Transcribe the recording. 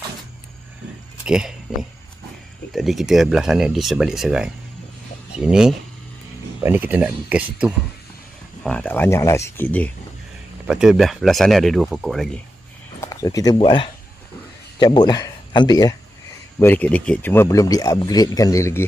Okey, ni. Tadi kita belah sana di sebalik serai. Sini. Lepas ni kita nak pergi ke situ. Ha, tak banyak lah, sikit je. Lepas tu belah sana ada dua pokok lagi. So kita buat lah. Cabut lah. Ambil lah. Berdikit-dikit. Cuma belum di-upgrade kan dia lagi.